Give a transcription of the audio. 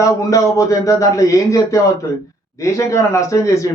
ఉండకపోతే ఎంత, దాంట్లో ఏం చేస్తే ఏమవుతుంది? దేశానికి ఏమైనా నష్టం చేసి.